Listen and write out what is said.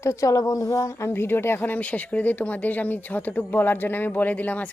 তো চলো বন্ধুরা, আমি ভিডিওটা এখন আমি শেষ করে দিই। তোমাদের আমি যতটুকু বলার জন্য আমি বলে দিলাম আজকে।